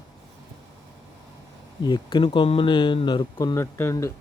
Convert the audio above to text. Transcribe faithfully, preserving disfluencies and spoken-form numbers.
ఎక్కిన కొమ్మని నరుక్కున్నట్టే అండి.